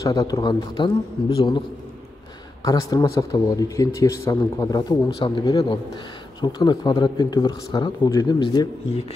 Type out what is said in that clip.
Тұрғандықтан біз оны қарастырмасақ та болады, өйткені теріс санның квадраты оң санды береді ғой. Сондықтан да квадрат пен түбір қысқарады. Ол жерден бізде 2.